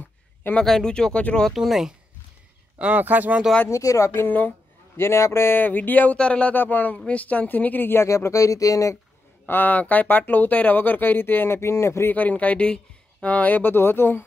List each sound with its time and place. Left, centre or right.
0.7 s speech: centre
1.5 s speech: centre
2.8 s speech: right
3.7 s speech: left
4.1 s speech: left
4.9 s a man's voice: left
5.6 s speech: left
6.1 s speech: centre
6.5 s speech: left
8.1 s speech: left
9.5 s speech: left
12.1 s speech: left